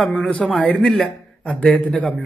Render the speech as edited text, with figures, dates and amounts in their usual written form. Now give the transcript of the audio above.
Communism ആയിരുന്നില്ല അദ്ദേഹത്തിന്റെ communism.